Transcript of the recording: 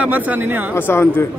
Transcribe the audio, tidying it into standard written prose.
Marsandini ha. A sahante.